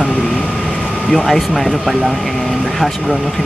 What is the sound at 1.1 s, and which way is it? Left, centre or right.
Speech, centre.